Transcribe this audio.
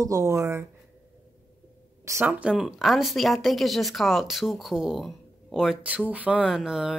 Or something. Honestly, I think it's just called Too Cool or Too Fun or